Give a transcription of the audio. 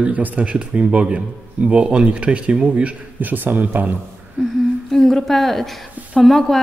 Religią stają się twoim Bogiem, bo o nich częściej mówisz niż o samym Panu. Grupa pomogła.